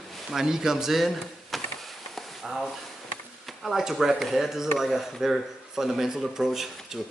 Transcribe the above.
My knee comes in, out. I like to grab the head. This is like a very fundamental approach to